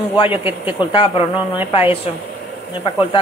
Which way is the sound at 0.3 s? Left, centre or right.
Centre.